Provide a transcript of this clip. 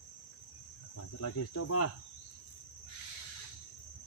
Lanjut lagi, coba.